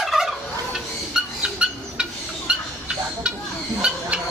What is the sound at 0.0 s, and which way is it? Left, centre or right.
Turkey, centre.